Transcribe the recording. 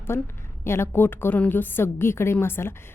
आपण याला कोट करून घेऊ सगळीकडे मसाला.